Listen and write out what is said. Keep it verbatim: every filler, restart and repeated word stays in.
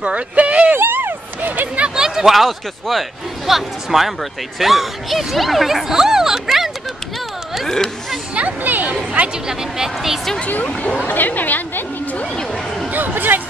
Birthday? Yes! Isn't that wonderful? Well, Alice, guess what? What? It's my own birthday, too. It is! Oh, a round of applause! How lovely! I do love birthdays, don't you? A very merry birthday to you. Would you like to